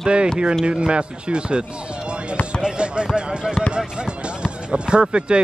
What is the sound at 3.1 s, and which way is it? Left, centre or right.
Speech, right.